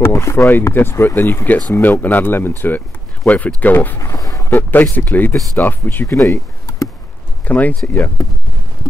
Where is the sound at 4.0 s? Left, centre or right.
Left.